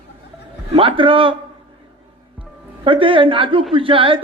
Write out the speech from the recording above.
मात्र ते नाजूक विषय आहे.